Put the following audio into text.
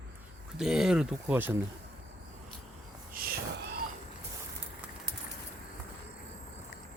그대로 놓고 가셨네. 이야.